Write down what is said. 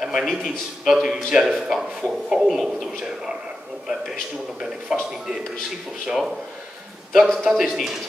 Maar niet iets wat u zelf kan voorkomen of door zeggen, nou, ik moet mijn best doen, dan ben ik vast niet depressief of zo. Dat is niet het